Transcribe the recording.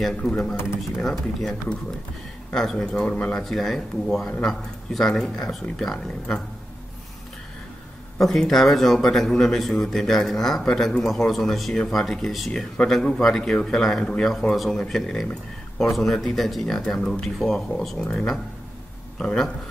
Group ထဲမှာယူကြည့်မယ်နော်။ Btn group ဆိုရင်အဲ့ဒါဆိုရင်ကျွန်တော်တို့ဒီမှာလာကြည့်လိုက်ရင်ပူသွားတယ်နော်။ User name app ဆိုပြီးပြနေလိမ့်မယ်နော်။ Okay ဒါပဲကျွန်တော် button group နဲ့မိတ်ဆွေကိုသင်ပြချင်တာ။ Button group မှာ horizontal ရှိရယ် vertical ရှိရယ်။ Button group vertical ကိုဖြတ်လိုက်ရင်လူတွေက horizontal ဖြစ်နေလိမ့်မယ်။ Horizontal တည်တဲ့ကြီးညာကြမလို့ default horizontal နော်ဟုတ်ပြီနော်။